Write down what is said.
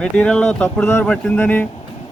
మెటీరియల్లో తప్పుడు దారి పట్టిందని.